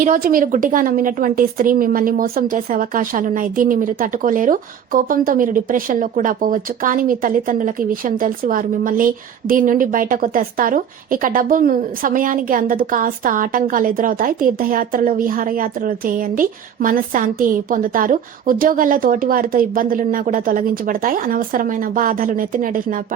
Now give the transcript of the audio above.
ఈ రోజు మీరు గుడ్డిగా నమ్మినటువంటి స్త్రీ మిమ్మల్ని మోసం చేసే అవకాశాలున్నాయి. దీన్ని మీరు తట్టుకోలేరు. కోపంతో మీరు డిప్రెషన్ లో కూడా పోవచ్చు. కానీ మీ తల్లిదండ్రులకు ఈ విషయం తెలిసి వారు మిమ్మల్ని దీని నుండి బయటకు తెస్తారు. ఇక డబ్బు సమయానికి అందదు, కాస్త ఆటంకాలు ఎదురవుతాయి. తీర్థయాత్రలు, విహారయాత్రలు చేయండి, మనశ్శాంతి పొందుతారు. ఉద్యోగాల్లో తోటి వారితో ఇబ్బందులున్నా కూడా తొలగించబడతాయి. అనవసరమైన బాధలు నెత్తినడిన.